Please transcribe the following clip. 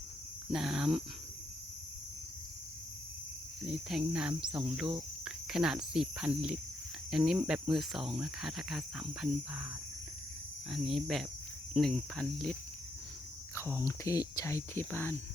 น้ำนี่แทงน้ำสองลูก ขนาด 4,000 ลิตร อันนี้แบบมือสองนะคะ ราคา 3,000 บาท อันนี้แบบ 1,000 ลิตร ของที่ใช้ที่บ้าน